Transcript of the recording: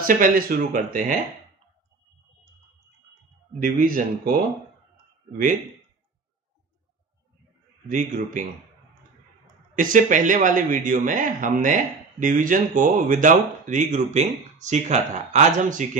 सबसे पहले शुरू करते हैं डिवीजन को विद रीग्रुपिंग। इससे पहले वाले वीडियो में हमने डिवीजन को विदाउट रीग्रुपिंग सीखा था। आज हम सीखेंगे।